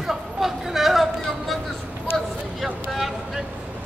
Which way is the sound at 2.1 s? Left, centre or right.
Centre.